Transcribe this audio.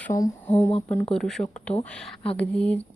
From home आपण करू शकतो अगदी.